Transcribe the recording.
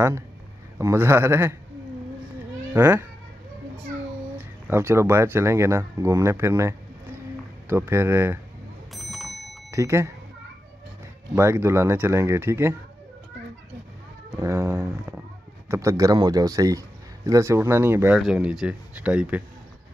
अब मज़ा आ रहा है हैं? अब चलो बाहर चलेंगे ना घूमने फिरने, तो फिर ठीक है, बाइक धुलाने चलेंगे, ठीक है। तब तक गर्म हो जाओ सही, इधर से उठना नहीं है, बैठ जाओ नीचे चटाई पे।